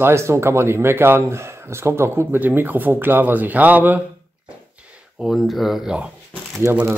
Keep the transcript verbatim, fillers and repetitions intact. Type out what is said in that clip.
Leistung kann man nicht meckern. Es kommt auch gut mit dem Mikrofon klar, was ich habe. Und äh, ja, hier haben wir dann.